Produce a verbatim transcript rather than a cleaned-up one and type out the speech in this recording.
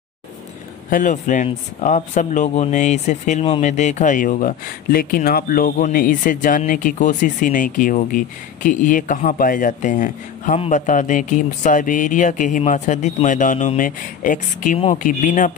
Hello friends, आप सब लोगों ने इसे फिल्मों में देखा ही होगा, लेकिन आप लोगों ने इसे जानने की कोशिश ही नहीं की होगी कि ये कहाँ पाए जाते हैं। हम बता दें कि साइबेरिया के हिमाच्छादित मैदानों में एस्किमो की बिना।